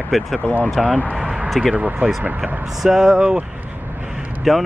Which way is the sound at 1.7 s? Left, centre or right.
Right.